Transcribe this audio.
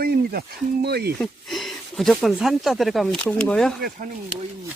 머이입니다. 산머이. 무조건 산자 들어가면 좋은 거요? 속에 사는 머이입니다.